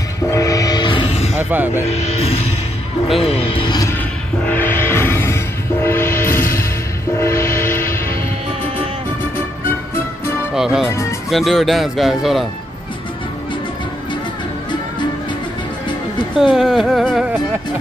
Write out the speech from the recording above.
High five, babe. Boom. Oh, hold on. She's gonna do her dance, guys. Hold on.